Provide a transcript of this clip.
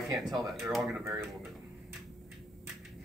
Can't tell that. They're all going to vary a little bit.